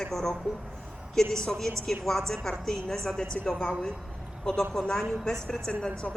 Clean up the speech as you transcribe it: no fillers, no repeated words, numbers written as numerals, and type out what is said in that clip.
Roku, kiedy sowieckie władze partyjne zadecydowały o dokonaniu bezprecedensowego.